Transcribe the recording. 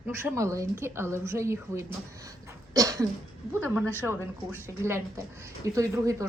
Ну, ще маленькі, але вже їх видно. Буде в мене ще один кущик, гляньте. І той другий теж.